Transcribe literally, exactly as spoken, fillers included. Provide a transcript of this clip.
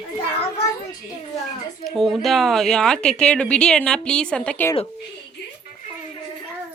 ಹೌದಾ? ಯಾಕೆ ಕೇಳು, ಬಿಡಿ ಅಣ್ಣ ಪ್ಲೀಸ್ ಅಂತ ಕೇಳು.